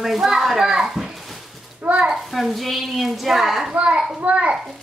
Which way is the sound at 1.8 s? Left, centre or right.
Right.